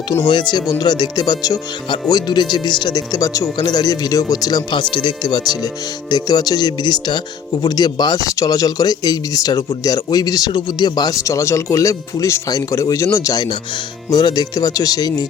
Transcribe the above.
নতুন হয়েছে বন্ধুরা, দেখতে পাচ্ছ। আর ওই দূরে যে ব্রিজটা দেখতে পাচ্ছ, ওখানে দাঁড়িয়ে ভিডিও করছিলাম ফার্স্টে, দেখতে পাচ্ছিলে। দেখতে পাচ্ছ যে ব্রিজটা উপর দিয়ে বাস চলাচল করে এই ব্রিজটার উপর দিয়ে, আর ওই ব্রিজটার উপর দিয়ে বাস চলাচল করলে পুলিশ ফাইন করে, ওই জন্য যায় না। বন্ধুরা দেখতে পাচ্ছ সেই।